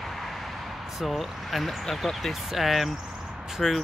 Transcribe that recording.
So, and I've got this true